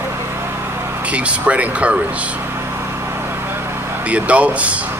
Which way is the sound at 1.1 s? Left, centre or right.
Centre.